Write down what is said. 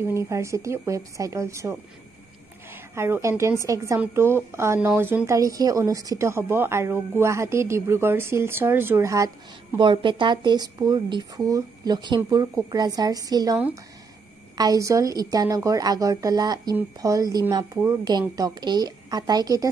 University website also. আৰু entrance এক্সামটো 9 June তাৰিখে অনুষ্ঠিত হ'ব আৰু গুৱাহাটী, ডিব্ৰুগড়, শিলচৰ, যোৰহাট, বৰপেটা, তেজপুৰ, ডিফু, লখিমপুৰ, কোকৰাঝাৰ, শ্বিলং, আইজল, ইটানগৰ, আগৰতলা, ইম্ফল, ডিমাপুৰ, গেংটক এই আটাইকেইটা।